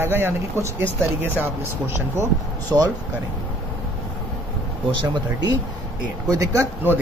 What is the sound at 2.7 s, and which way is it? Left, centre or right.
Speech, right.